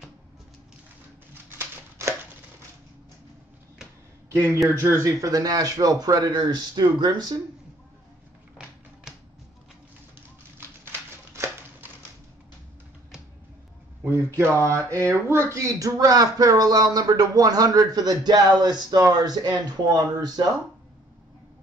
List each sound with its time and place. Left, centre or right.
5.0 s speech: right
8.6 s tap: centre
10.9 s a sound: right
14.0 s a man's voice: right